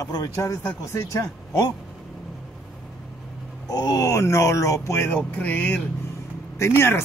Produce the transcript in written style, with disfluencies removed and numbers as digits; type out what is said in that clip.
Aprovechar esta cosecha. ¡Oh! ¡Oh, no lo puedo creer! Tenía razón.